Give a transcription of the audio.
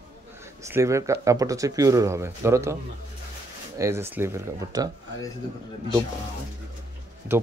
স্লিভের কাপড়টা হচ্ছে পিওরের হবে। ধরো তো, এই যে স্লিভের কাপড়টা।